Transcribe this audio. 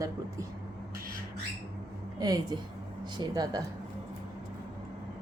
প্রতি। এই যে সেই দাদা।